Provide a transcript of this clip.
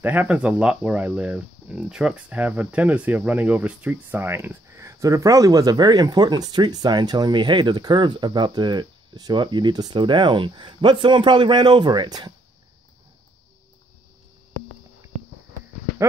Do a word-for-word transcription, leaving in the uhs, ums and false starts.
That happens a lot where I live. Trucks have a tendency of running over street signs. So there probably was a very important street sign telling me, hey, there's a curve about to show up, you need to slow down. But someone probably ran over it.